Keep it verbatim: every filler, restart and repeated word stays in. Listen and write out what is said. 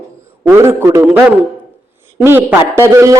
ஒரு குடும்பம். நீ பட்டதெல்லாம்.